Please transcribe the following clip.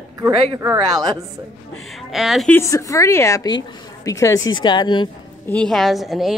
Greg Morales. And he's pretty happy because he has an